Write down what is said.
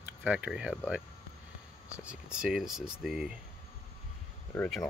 Factory headlight. So as you can see, this is the original